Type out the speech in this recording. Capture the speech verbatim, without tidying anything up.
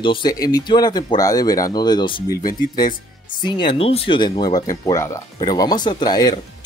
Se emitió la temporada de verano de dos mil veintitrés sin anuncio de nueva temporada, pero vamos a traer